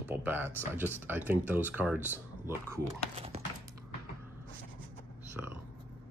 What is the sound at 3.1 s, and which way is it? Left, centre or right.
Clip-clop, centre.